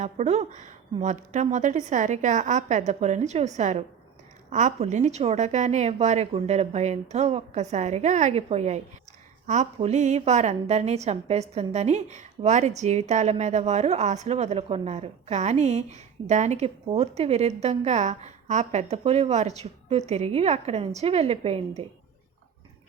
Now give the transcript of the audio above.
అప్పుడు మొట్టమొదటిసారిగా ఆ పెద్ద పులిని చూశారు. ఆ పులిని చూడగానే వారి గుండెలు భయంతో ఒక్కసారిగా ఆగిపోయాయి. ఆ పులి వారందరినీ చంపేస్తుందని వారి జీవితాల మీద వారు ఆశలు వదులుకున్నారు. కానీ దానికి పూర్తి విరుద్ధంగా ఆ పెద్ద పులి వారి చుట్టూ తిరిగి అక్కడి నుంచి వెళ్ళిపోయింది.